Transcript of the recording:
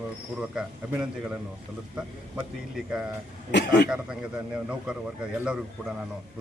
ಪೂರ್ವಕ ಅಭಿನಂದನೆಗಳನ್ನು ಸಲ್ಲಿಸ್ತಾ ಮತ್ತು ಇಲ್ಲಿ ಈ ಸಹಕಾರ ಸಂಘದ ನೌಕರ ವರ್ಗ ಎಲ್ಲರಿಗೂ ಕೂಡ ನಾನು.